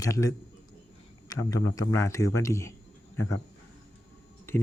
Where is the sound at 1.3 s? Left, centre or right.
Centre.